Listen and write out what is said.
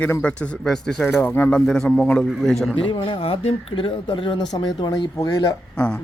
എന്തെങ്കിലും പെസ്റ്റിസൈഡോ അങ്ങനെയുള്ള എന്തെങ്കിലും സംഭവങ്ങൾ ഉപയോഗിച്ചിട്ടുണ്ടോ? മുന്തിരി വേണേൽ ആദ്യം കിളിര് തളിര് വന്ന സമയത്ത് വേണമെങ്കിൽ പുകയില.